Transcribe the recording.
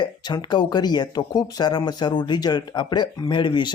છંટકાવ કરીએ તો ખૂબ સારામાં સારું રિઝલ્ટ આપણે મેળવી.